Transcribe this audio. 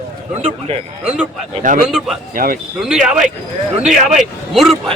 2 రూపాయలు, 2 రూపాయలు, 2 రూపాయలు, 2.50, 2.50, 3 రూపాయలు.